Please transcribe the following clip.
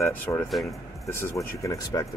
That sort of thing. This is what you can expect.